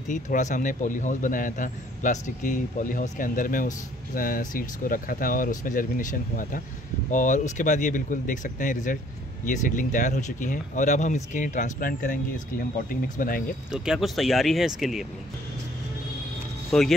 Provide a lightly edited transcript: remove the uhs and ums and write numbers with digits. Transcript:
थी। थोड़ा सा हमने पॉली हाउस बनाया था, प्लास्टिक की पॉली हाउस के अंदर में उस सीड्स को रखा था और उसमें जर्मिनेशन हुआ था। और उसके बाद ये बिल्कुल देख सकते हैं रिजल्ट, ये सीडलिंग तैयार हो चुकी हैं और अब हम इसके ट्रांसप्लांट करेंगे। इसके लिए हम पॉटिंग मिक्स बनाएंगे। तो क्या कुछ तैयारी है इसके लिए अपनी? तो ये।